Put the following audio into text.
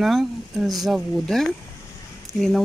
Завода или на.